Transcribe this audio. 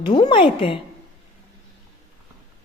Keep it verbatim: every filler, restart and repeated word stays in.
Думаєте?